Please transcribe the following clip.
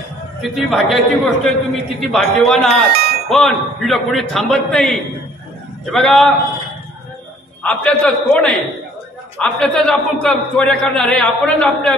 किती भाग्याची गोष्ट आहे, तुम्ही किती भाग्यवान आहात, पण इथं कोणी थांबत नाही. हे बघा, आपल्यातच कोण आहे, आपल्यातच आपण चोऱ्या करणार आहे, आपणच आपल्या.